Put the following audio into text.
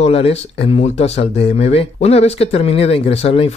En multas al DMV. Una vez que termine de ingresar la